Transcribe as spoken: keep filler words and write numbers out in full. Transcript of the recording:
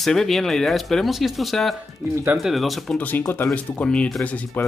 Se ve bien la idea, esperemos si esto sea limitante de doce punto cinco, tal vez tú con M I U I trece sí puedas.